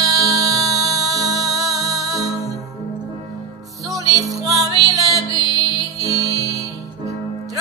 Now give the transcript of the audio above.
სულის ყვავილები.